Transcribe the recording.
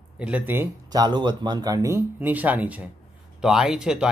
એટલે તે ચાલુ વર્તમાનકાળની નિશાની છે. તો આઈ છે તો.